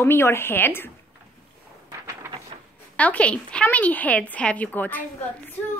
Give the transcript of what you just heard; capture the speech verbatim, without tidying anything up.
Me your head. Okay, how many heads have you got? I've got two.